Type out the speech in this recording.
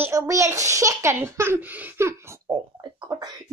It'll be a chicken. Oh my god.